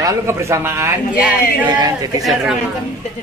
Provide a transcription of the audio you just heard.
Lalu kebersamaan, ya kan, jadi seru.